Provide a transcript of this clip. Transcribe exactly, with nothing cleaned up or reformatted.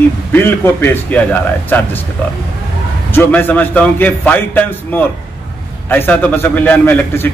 Bill को पेश किया जा रहा है चार्जेस के तौर पर, जो मैं समझता हूं कि five times more. ऐसा तो बसव कल्याण में इलेक्ट्रिसिटी।